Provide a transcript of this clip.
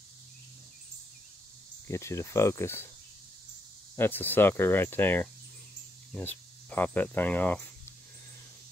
Get you to focus. That's a sucker right there. Just pop that thing off.